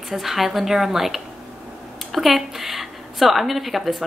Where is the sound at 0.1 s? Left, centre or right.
Centre.